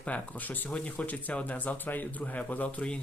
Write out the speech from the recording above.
Пекло, що сьогодні хочеться одне, завтра друге, позавтра інше.